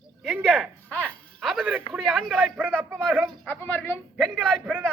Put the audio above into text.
இங்க அமர்ந்திருக்கக்கூடிய ஆண்களாய் பிறந்த அப்பமார்களும் அப்பமார்களும் பெண்களாய் பிறந்த.